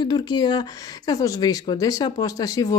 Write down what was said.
Τουρκία, καθώς βρίσκονται σε απόσταση.